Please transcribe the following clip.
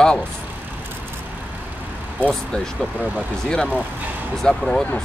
Nažalost, postaje što problematiziramo je zapravo odnos.